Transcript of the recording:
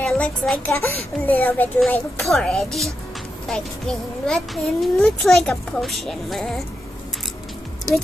It looks like a little bit like porridge, like green, but it looks like a potion. Which